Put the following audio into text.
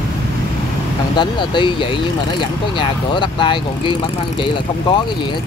Thằng Tính là tuy vậy nhưng mà nó vẫn có nhà cửa đất đai, còn riêng bản thân chị là không có cái gì hết.